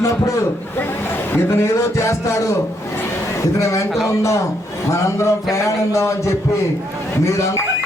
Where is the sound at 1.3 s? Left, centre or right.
Left.